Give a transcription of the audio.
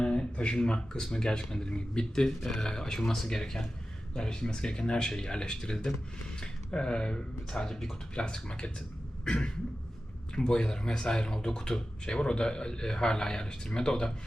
Taşınma kısmı gerçekten dediğim gibi bitti. Açılması gereken, yerleştirilmesi gereken her şey yerleştirildi. Sadece bir kutu plastik maket, boyaların vesaire olduğu kutu şey var. O da hala yerleştirilmedi. O da.